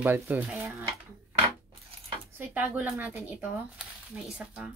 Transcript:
Ba ito eh. Kaya nga. So, itago lang natin ito. May isa pa.